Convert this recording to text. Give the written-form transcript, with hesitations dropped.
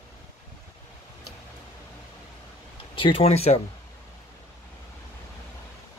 227.